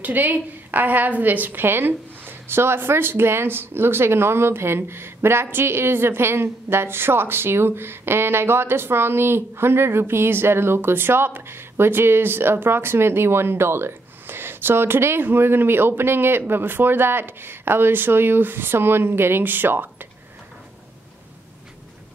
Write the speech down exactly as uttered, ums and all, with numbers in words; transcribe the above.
Today I have this pen. So at first glance, it looks like a normal pen, but actually it is a pen that shocks you, and I got this for only hundred rupees at a local shop, which is approximately one dollar. So today we're gonna be opening it, but before that I will show you someone getting shocked.